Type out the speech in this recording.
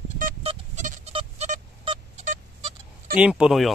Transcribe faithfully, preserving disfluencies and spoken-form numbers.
Imponujące.